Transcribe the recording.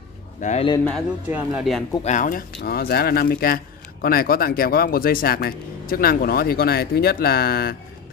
Đấy, lên mã giúp cho em là đèn cúc áo nhé. Đó, giá là 50k. Con này có tặng kèm các bác một dây sạc này. Chức năng của nó thì con này thứ nhất là.